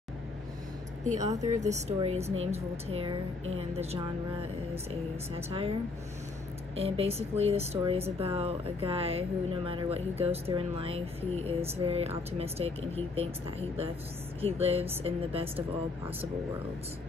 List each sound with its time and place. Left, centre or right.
1.0 s speech: right
6.8 s speech: right